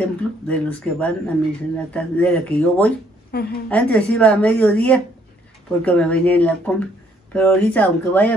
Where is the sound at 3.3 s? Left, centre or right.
Left.